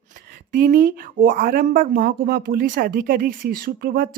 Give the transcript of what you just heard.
তিনি ও আরামবাগ মহকুমা পুলিশ আধিকারিক শ্রী সুপ্রভাত।